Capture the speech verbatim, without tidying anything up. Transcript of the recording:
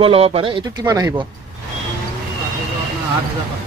ল'ব পাৰে। এইটো কিমান আহিব? আপোনাৰ আঠ হাজাৰ।